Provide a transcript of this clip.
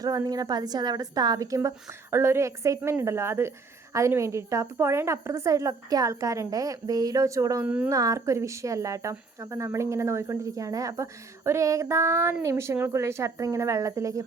വന്നിങ്ങനെ പതിച്ച് അതവിടെ സ്ഥാപിക്കുമ്പോൾ ഉള്ളൊരു എക്സൈറ്റ്മെൻറ്റ് ഉണ്ടല്ലോ, അതിന് വേണ്ടിയിട്ടോ. അപ്പോൾ പുഴേന്റെ അപ്പുറത്തെ സൈഡിലൊക്കെ ആൾക്കാരുണ്ട്. വെയിലോ ചൂടോ ഒന്നും ആർക്കും ഒരു വിഷയമല്ല കേട്ടോ. അപ്പോൾ നമ്മളിങ്ങനെ നോക്കിക്കൊണ്ടിരിക്കുകയാണ്. അപ്പോൾ ഒരു ഏതാനും നിമിഷങ്ങൾക്കുള്ളിൽ ഷട്ടർ ഇങ്ങനെ വെള്ളത്തിലേക്ക്.